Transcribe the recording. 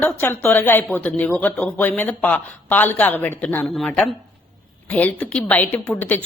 చాలా త్వరగా అయిపోతుంది. ఒక పొయ్యి మీద పాలు కాగబెడుతున్నాను అనమాట. హెల్త్కి బయట ఫుడ్.